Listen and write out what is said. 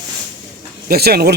দেখছেন।